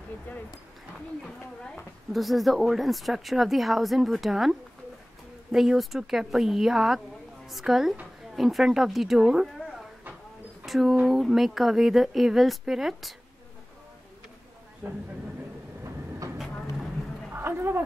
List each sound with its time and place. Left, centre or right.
0.3 s speech: left
2.1 s speech: centre
10.6 s speech: centre
14.8 s speech: right
17.3 s a sound: right